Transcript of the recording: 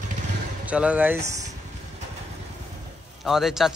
চলো গাইস, আমাদের চাচা।